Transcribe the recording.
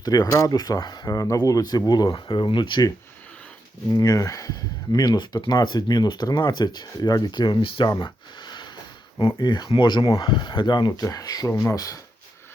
3 градуса. На вулиці було вночі мінус 15, мінус 13, як якими місцями. О, і можемо глянути, що в нас.